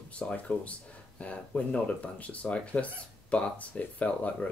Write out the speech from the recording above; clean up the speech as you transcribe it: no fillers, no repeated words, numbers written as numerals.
Cycles. We're not a bunch of cyclists, but it felt like we're